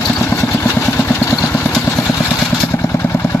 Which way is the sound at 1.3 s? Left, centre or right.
Left.